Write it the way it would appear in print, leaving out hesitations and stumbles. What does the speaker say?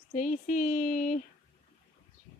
Stacy!